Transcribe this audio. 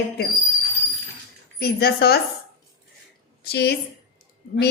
Pizza sauce, cheese.